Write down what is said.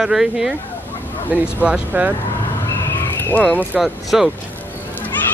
Right here, mini splash pad. Whoa, I almost got soaked.